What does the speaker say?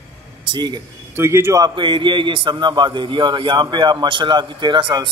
ठीक है, तो ये जो आपका एरिया है ये समनाबाद एरिया, और यहाँ पे आप माशाल्लाह आपकी 13 साल